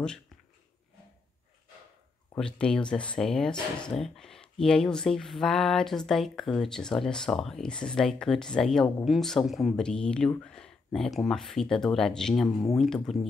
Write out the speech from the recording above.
Cortei os excessos, né? E aí usei vários die cuts, olha só, esses die cuts aí, alguns são com brilho, né? Com uma fita douradinha muito bonita.